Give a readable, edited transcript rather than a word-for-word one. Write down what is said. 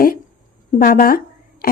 বাবা।